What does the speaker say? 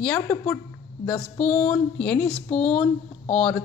You have to put the spoon, any spoon or